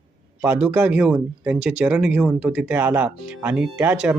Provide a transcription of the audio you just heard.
पादुका घेऊन, त्यांचे चरण घेऊन तो तिथे आला आणि त्या चरण.